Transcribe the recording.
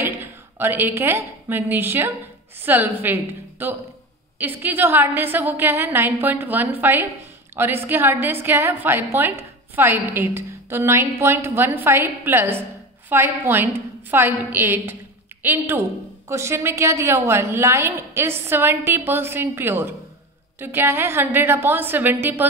और एक है मैग्नीशियम सल्फेट। तो इसकी जो हार्डनेस है वो क्या है 9.15 और इसकी हार्डनेस क्या है 5.58। तो 9.15 plus 5.58 into question में क्या दिया हुआ है, lime is 70% pure, तो क्या है 100 अपॉन 70।